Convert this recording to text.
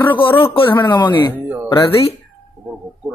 Rukuk-rukuk sampean ngomongi. Iya. Berarti Gukur-gukur.